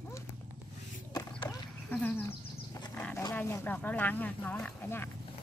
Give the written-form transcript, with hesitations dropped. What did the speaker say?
Đây là những đọt rau lang nha, ngon ạ cả nhà.